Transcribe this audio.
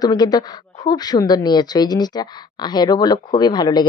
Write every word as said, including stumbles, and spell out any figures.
তুমি কিন্তু খুব সুন্দর নিয়েছো এই জিনিসটা। হেরো বলে খুবই ভালো লেগেছে।